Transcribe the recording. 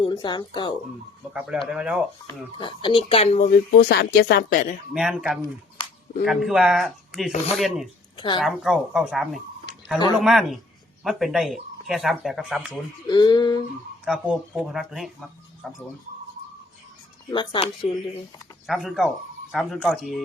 039 บ่กลับแล้วได้แล้ว ค่ะ อันนี้กันบ่เป็นปู37 38เนี่ย แม่นกัน กันคือว่านี่สูตรเขาเรียนนี่ ค่ะ 3993นี่ถ้าลดลงมานี่ มันเป็นได้แค่38กับ30 อืม ถ้าปูพนักตัวนี้มา30 มัก30ดี 309 309ที่